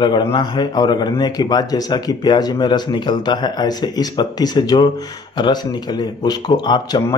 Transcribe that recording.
रगड़ना है और रगड़ने के बाद जैसा कि प्याज में रस निकलता है, ऐसे इस पत्ती से जो रस निकले उसको आप चम्मच।